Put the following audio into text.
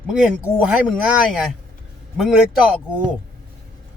มึงเห็นกูให้มึงง่ายไง มึงเลยเจาะกู